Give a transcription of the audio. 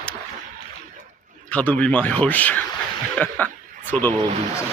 Tadı bir mayhoş. Sodalı olduğu için.